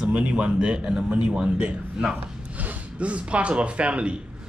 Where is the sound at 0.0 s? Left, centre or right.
Right.